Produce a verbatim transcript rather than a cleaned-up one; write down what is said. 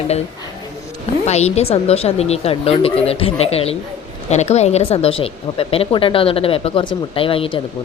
വേണ്ടത്? അപ്പം അതിന്റെ സന്തോഷമാണ് നിങ്ങൾ കണ്ടോണ്ടിരിക്കുന്നത് കേട്ടോ എന്റെ കളി. എനിക്ക് ഭയങ്കര സന്തോഷമായി. അപ്പോൾ പെപ്പനെ കൂട്ടാണ്ട് വന്നോണ്ട് തന്നെ പെപ്പ കുറച്ച് മുട്ടായി വാങ്ങിയിട്ടാണ് പോകുന്നത്.